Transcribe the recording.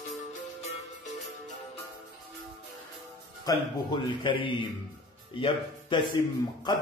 قلبه الكريم يبتسم.